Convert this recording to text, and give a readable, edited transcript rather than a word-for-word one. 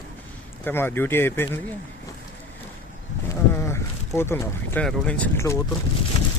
అయితే మా డ్యూటీ అయిపోయింది, పోతున్నాం. ఇట్లా రోడ్ నుంచి ఇట్లా పోతున్నాం.